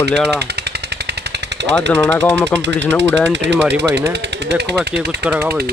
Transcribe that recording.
वाला आज धनाना गांव में कंपटीशन है, उड़ा एंट्री मारी भाई ने। तो देखो भाई क्या कुछ करेगा भाई।